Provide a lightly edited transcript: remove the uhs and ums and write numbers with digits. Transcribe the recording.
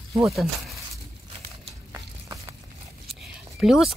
Вот он. Плюс